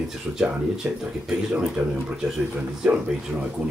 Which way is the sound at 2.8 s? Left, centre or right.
Centre.